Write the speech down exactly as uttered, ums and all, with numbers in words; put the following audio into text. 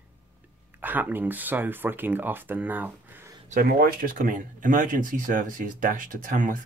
Happening so freaking often now. So my wife's just come in. Emergency services dash to Tamworth.